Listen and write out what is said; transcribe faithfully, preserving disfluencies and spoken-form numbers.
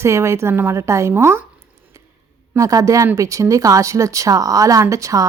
Save అవుతుంది అన్నమాట time. నాకు అదే అనిపించింది కాశీలో చాలా అంటే చాలా.